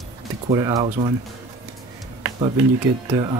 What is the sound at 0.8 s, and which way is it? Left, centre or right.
Speech, right.